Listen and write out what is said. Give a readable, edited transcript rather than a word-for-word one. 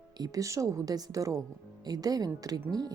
І пішов гудець в дорогу. Йде він 3 дні.